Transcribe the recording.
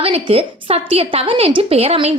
அவனுக்கு சத்தியத்தவன் என்று பெயர் அமைந்தது.